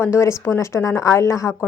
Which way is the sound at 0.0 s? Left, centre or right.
Left.